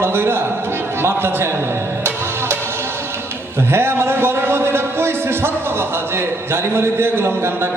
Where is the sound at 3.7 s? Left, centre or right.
Right.